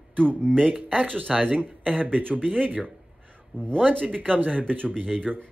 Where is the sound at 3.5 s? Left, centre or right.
Left.